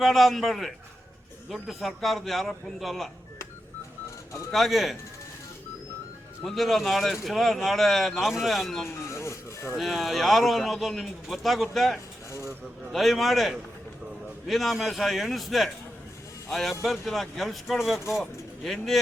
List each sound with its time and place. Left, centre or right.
0.0 s a man's voice: centre
4.5 s a man's voice: centre
6.4 s a man's voice: centre
9.3 s a sound: left
9.7 s a man's voice: centre